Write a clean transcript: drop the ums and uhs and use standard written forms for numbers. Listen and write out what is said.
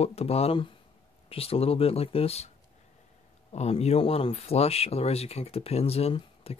The bottom just a little bit like this. You don't want them flush, otherwise you can't get the pins in. They